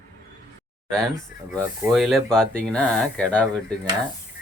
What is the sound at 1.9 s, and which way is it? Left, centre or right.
Speech, centre.